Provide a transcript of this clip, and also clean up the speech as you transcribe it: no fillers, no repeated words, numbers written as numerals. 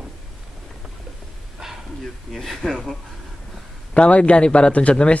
Tama gid gani para ton siya, Miss.